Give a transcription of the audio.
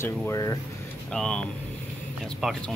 everywhere. Has pockets on.